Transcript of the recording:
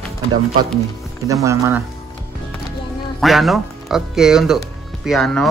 Ada 4 nih. Kita mau yang mana? Piano. Piano? Oke, untuk piano.